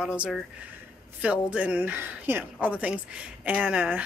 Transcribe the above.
Bottles are filled and, you know, all the things. And